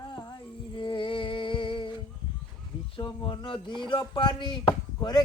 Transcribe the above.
রে। বিষম নদীর পানি করে।